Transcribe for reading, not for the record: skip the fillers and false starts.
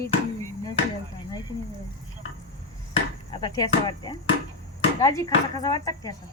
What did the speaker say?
नसल्यावर काय माहिती नाही मला. आता ठेसा वाटते हा? दाजी, खसा खसा वाटतात ठेसा.